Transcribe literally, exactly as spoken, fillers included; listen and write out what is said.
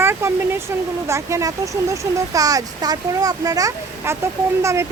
আর কম্বিনেশনগুলো দেখেন, এত সুন্দর সুন্দর কাজ, তারপরেও আপনারা এত কম দামে।